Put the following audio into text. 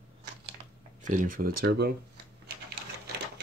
Fitting for the turbo.